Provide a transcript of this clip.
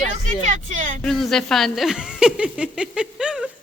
Atın. Buyurunuz efendim.